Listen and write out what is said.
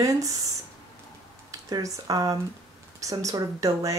There's some sort of delay.